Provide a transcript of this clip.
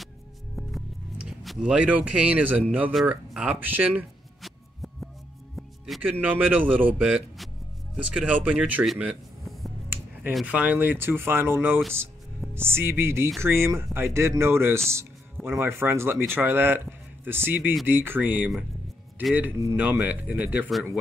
Lidocaine is another option. It could numb it a little bit. This could help in your treatment. And finally, two final notes. CBD cream. I did notice one of my friends let me try that. The CBD cream did numb it in a different way.